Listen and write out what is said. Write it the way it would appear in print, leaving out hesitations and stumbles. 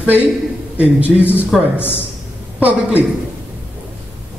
Faith in Jesus Christ publicly.